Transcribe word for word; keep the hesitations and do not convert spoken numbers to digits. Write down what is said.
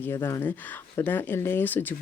താണ്. അപ്പോൾ ഇതാ എല്ലാ സ്വിച്ച്.